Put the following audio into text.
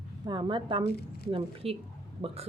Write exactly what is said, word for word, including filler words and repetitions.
ค่ะมาตำน้ำพริกบักเขือ